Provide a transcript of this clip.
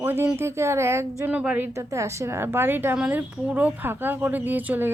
ওই দিন থেকে আর একজনও বাড়িটাতে আসে না। আর বাড়িটা আমাদের পুরো ফাঁকা করে দিয়ে চলে।